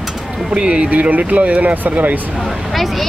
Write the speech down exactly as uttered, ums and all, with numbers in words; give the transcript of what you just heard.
ఇప్పుడు ఇది రెండిట్లో ఏదైనా వేస్తారు కదా రైస్. రైస్.